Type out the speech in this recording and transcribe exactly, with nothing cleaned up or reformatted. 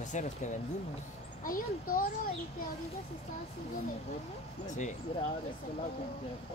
Becerros que vendimos. Hay un toro en que ahorita se está haciendo de bueno. Sí. Ese toro.